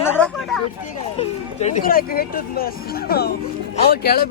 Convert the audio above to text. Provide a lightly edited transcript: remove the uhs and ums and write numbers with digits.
ಅವ ಕೆಳ.